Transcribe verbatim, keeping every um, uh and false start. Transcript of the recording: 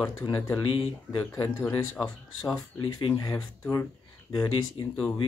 Fortunately, the contours of soft living have turned the risk into.